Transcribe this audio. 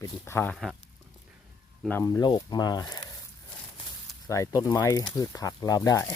เป็นพาหะ นำโรคมา ใส่ต้นไม้พืชผักเราได้